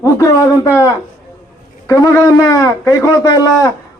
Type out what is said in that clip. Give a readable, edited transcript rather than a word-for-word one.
ಉಗ್ರವಾದಂಥ ಕ್ರಮಗಳನ್ನು ಕೈಗೊಳ್ತಾ ಇಲ್ಲ.